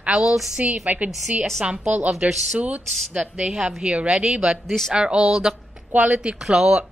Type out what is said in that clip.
I will see if I could see a sample of their suits that they have here ready, but these are all the quality